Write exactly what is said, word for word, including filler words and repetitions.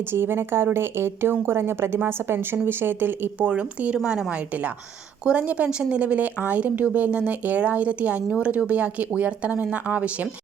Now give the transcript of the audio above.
ജീവനക്കാരുടെ ഏറ്റവും കുറഞ്ഞ പ്രതിമാസ പെൻഷൻ വിഷയത്തിൽ ഇപ്പോഴും തീരുമാനമായിട്ടില്ല. കുറഞ്ഞ പെൻഷൻ നിലവിലെ ആയിരം രൂപയിൽ നിന്ന് ഏഴായിരത്തി അഞ്ഞൂറ് രൂപയാക്കി ഉയർത്തണമെന്ന ആവശ്യം.